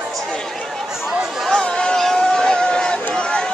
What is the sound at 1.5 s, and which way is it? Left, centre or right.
Chatter, centre.